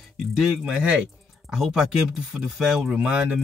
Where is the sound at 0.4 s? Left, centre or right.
Centre.